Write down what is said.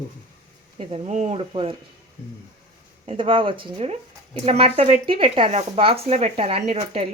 ఇది మూడు పొరలు ఎంత బాగా వచ్చింది చూడు. ఇట్లా మడత పెట్టి పెట్టాలి, ఒక బాక్స్లో పెట్టాలి అన్ని రొట్టెలు.